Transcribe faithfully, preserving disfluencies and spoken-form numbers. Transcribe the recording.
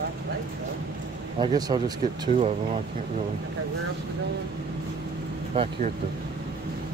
I guess I'll just get two of them. I can't really. Okay, where else we going? Back here at the.